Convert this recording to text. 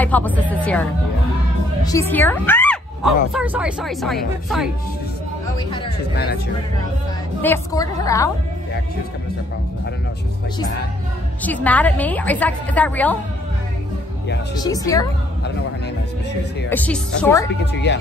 My publicist is here. Yeah. She's here? Ah! Oh, No. sorry, sorry, sorry, sorry, No, sorry. She's mad at you. They escorted her out? Yeah, she was coming to start problems. I don't know. She was like mad. She's mad at me? Is that real? Yeah. She's here? I don't know what her name is, but she was here. Is she short? That's who I was speaking to, yeah.